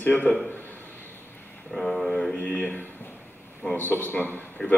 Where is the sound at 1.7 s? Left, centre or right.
Centre.